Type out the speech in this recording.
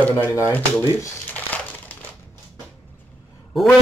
7.99 for the Leafs.